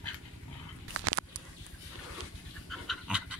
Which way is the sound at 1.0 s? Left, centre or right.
Right.